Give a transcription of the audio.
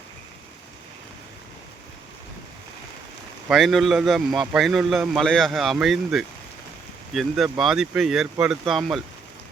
பயனுள்ள மழையாக அமைந்து எந்த பாதிப்பையும் ஏற்படுத்தாமல்.